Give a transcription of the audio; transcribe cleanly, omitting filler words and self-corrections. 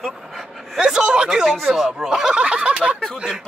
It's so fucking obvious. So, bro. Like two dimples.